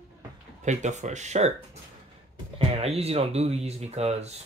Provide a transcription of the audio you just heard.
Picked up for a shirt. And I usually don't do these because